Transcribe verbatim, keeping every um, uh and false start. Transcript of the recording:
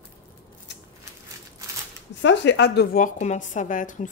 Ça, j'ai hâte de voir comment ça va être une